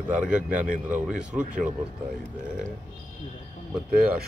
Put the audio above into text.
ಆರಗ ಜ್ಞಾನೇಂದ್ರ ಅವರ ಹೆಸರು ಕೇಳಿಬರ್ತಾ ಇದೆ. ಮತ್ತು.